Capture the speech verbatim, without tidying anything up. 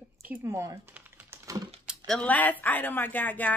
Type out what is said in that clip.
Keep them on. The last item I got, guys.